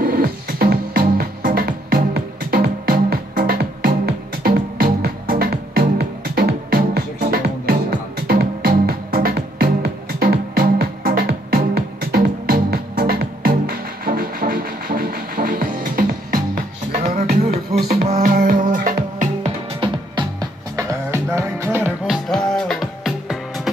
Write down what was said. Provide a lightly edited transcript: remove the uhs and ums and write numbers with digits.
Sexy onda salto. She had a beautiful smile and that incredible style.